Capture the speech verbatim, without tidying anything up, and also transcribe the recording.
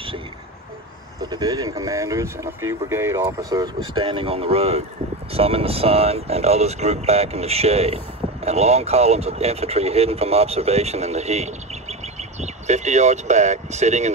Scene. The division commanders and a few brigade officers were standing on the road, some in the sun and others grouped back in the shade, and long columns of infantry hidden from observation in the heat. Fifty yards back, sitting in